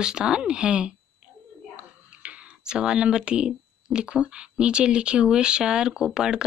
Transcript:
हिंदुस्तान है। सवाल नंबर 3 लिखो, नीचे लिखे हुए शायर को पढ़कर।